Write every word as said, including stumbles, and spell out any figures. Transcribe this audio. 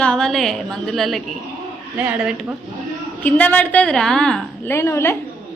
కావాలి మందులకి. లే, ఆడబెట్టుకో, కింద పడుతుందిరా. లే, నువ్వులే.